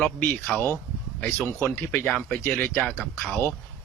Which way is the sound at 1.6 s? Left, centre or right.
Left.